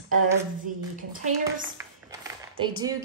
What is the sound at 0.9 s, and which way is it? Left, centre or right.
Speech, right.